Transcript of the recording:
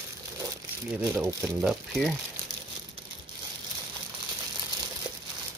Let's get it opened up here.